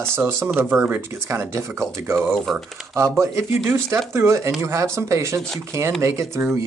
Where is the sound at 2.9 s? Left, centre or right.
Right.